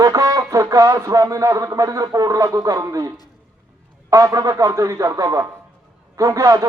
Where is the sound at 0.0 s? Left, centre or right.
Right.